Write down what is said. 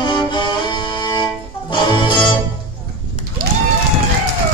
(no speech)